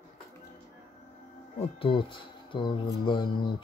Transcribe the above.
Вот тут тоже дальний.